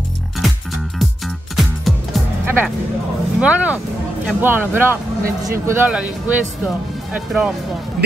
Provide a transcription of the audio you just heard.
Vabbè, buono è buono, però 25 dollari questo è troppo.